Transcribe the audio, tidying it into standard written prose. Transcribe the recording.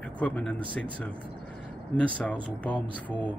Equipment in the sense of missiles or bombs for